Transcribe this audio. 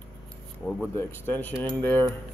We'll put the extension in there.